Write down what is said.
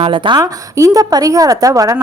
தான் இந்த பரிகாரத்தை வட